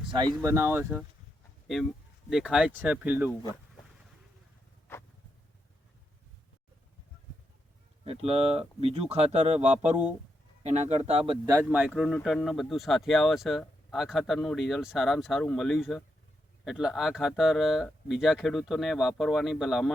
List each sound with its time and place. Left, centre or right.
0.1 s speech: centre
8.0 s speech: right; by 19.9 s centre